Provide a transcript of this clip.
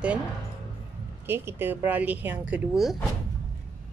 Okey, kita beralih yang kedua.